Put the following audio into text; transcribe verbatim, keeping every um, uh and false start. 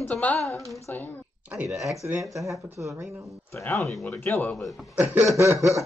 To mine, I'm saying. I need an accident to happen to Reno. I don't even want to kill her, but.